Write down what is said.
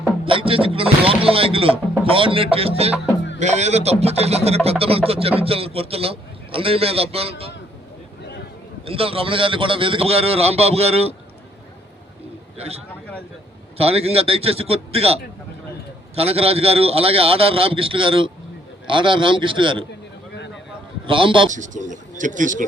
దయచేసి ఇక్కడ ఉన్న లోకల్ నాయకులు కోఆర్డినేట్ చేస్తే మేమేదో తప్పు చేసినా సరే పెద్ద మనసుతో క్షమించాలని కోరుతున్నాం. అన్నయ్య మీద అభిమానంతో ఇందల రమణ గారిని కూడా వేదిక గారు, రాంబాబు గారు స్థానికంగా దయచేసి కొద్దిగా కనకరాజు గారు, అలాగే ఆడారు రామకృష్ణ గారు, రాంబాబు ఇస్తున్నారు. చెక్ తీసుకోండి.